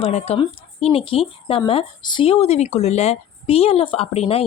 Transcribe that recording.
வணக்கம். இன்னைக்கு நம்ம சுய உதவிக்குழுவில் PLF அப்படின்னா